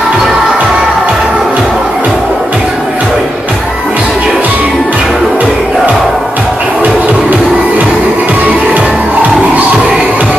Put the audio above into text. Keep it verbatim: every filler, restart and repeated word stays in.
To those among you who are reasonably frightened, we suggest you turn away now. To those of you who think they can take it, we say.